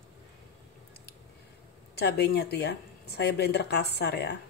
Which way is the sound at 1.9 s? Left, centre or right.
Left.